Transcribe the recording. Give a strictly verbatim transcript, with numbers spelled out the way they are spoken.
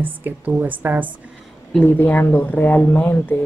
Que tú estás lidiando realmente.